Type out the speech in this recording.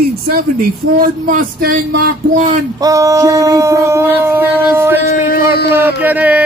1970 Ford Mustang Mach 1. Oh, Jenny from Westminster. Club, Jenny.